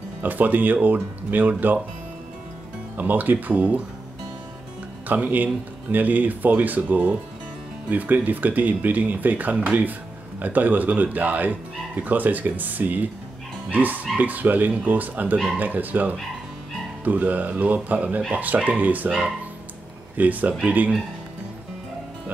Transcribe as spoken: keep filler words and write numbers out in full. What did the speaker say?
A fourteen-year-old male dog, a Maltipoo, coming in nearly four weeks ago with great difficulty in breathing. In fact, he can't breathe. I thought he was going to die because, as you can see, this big swelling goes under the neck as well, to the lower part of the neck, obstructing his, uh, his uh, breathing.